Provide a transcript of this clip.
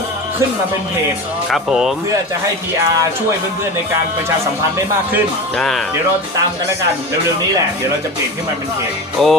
ขึ้นมาเป็นเพจ ครับผม เพื่อจะให้ PR ช่วยเพื่อนๆในการประชาสัมพันธ์ได้มากขึ้น เดี๋ยวเราติดตามกันแล้วกันเร็วๆนี้แหละ เดี๋ยวเราจะเปลี่ยนขึ้นมาเป็นเพจ โอ